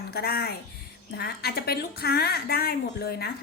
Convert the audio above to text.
ก็ได้นะคะอาจจะเป็นลูกค้าได้หมดเลยนะ